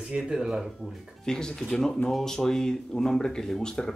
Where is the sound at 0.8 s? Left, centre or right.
Centre.